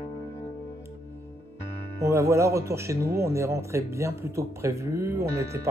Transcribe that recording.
Bon ben voilà, retour chez nous, on est rentré bien plus tôt que prévu, on était